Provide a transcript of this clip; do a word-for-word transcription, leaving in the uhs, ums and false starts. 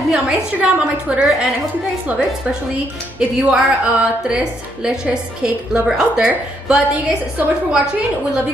Me on my Instagram, on my Twitter, and I hope you guys love it, especially if you are a tres leches cake lover out there. But thank you guys so much for watching. We love you.